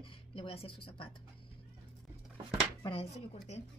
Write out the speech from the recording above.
Le voy a hacer su zapato. Para eso yo corté.